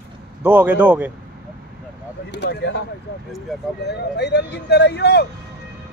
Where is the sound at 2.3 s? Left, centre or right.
Left.